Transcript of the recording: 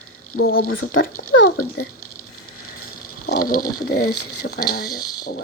뭐가 무섭다는 거야, 근데. 아, 뭐가 무대 슬슬 가야 돼. 어, 뭐야.